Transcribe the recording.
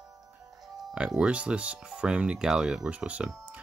Alright, where's this framed gallery that we're supposed to...